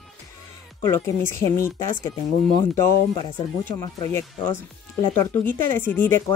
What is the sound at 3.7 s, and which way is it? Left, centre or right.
Speech, centre.